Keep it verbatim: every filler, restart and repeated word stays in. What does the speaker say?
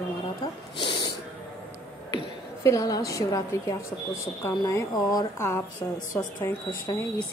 हमारा था। फिलहाल आज शिवरात्रि की आप सबको शुभकामनाएं और आप स्वस्थ रहें, खुश रहें। इसी।